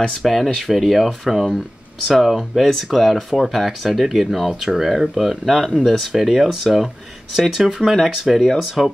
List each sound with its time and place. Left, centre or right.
0.1 s speech: centre